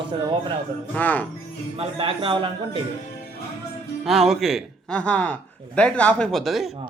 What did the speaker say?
వస్తుంది, ఓపెన్ అవుతుంది. మళ్ళీ బ్యాక్ రావాలనుకుంటే ఇది. ఓకే, ఆహా, డైరెక్ట్గా ఆఫ్ అయిపోతుంది.